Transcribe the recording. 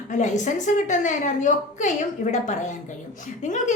Licence കിട്ടുന്ന energy ഒക്കെയും ഇവിടെ പറയാൻ കഴിയും. നിങ്ങൾക്ക്.